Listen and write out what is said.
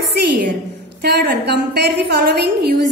See here. Third one, compare the following. Use.